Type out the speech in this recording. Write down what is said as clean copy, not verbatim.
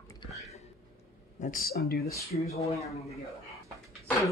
Let's undo the screws holding everything together. So